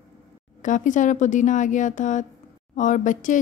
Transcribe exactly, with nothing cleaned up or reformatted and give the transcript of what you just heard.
काफ़ी सारा पुदीना आ गया था और बच्चे।